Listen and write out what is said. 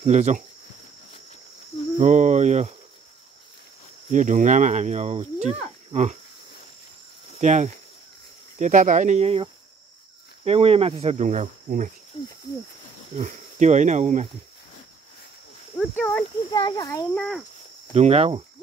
ल जाउँ। हो, यो ढुङ्गामा हामी अब त्यहाँ त्यता त होइन, यहीँ हो। ए उहाँ माथि छ ढुङ्गा, ऊ माथि। त्यो होइन, ऊ माथि ढुङ्गा हो।